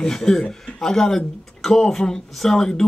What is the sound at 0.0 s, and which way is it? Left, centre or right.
A man's voice, centre.